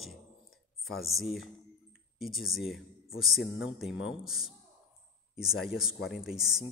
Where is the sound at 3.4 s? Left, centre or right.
Left.